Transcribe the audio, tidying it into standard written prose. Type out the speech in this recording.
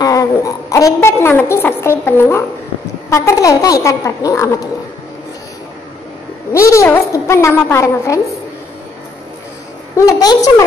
Red button அமர்த்தி subscribe பண்ணுங்கள். பக்கத்தில் இருக்க ஐக்கான் பட்டனையும் அமர்த்துங்க. வீடியோவை ஸ்கிப் பண்ணாமல் பாருங்கள் ஃப்ரெண்ட்ஸ். இந்த பேரிச்சம்பழம்.